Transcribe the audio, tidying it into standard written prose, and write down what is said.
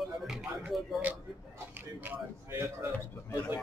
Just put mana.